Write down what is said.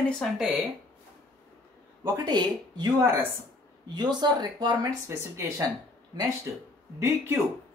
అంటే ఒకటి URS, user requirement specification. Next DQ.